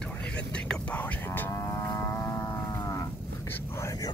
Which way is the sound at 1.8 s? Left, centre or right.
Left.